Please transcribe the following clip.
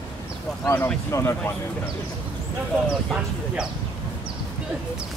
Ah, no, not one.